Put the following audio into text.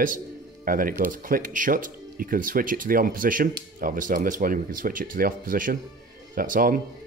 And then it goes click shut. You can switch it to the on position. Obviously on this one we can switch it to the off position. That's on.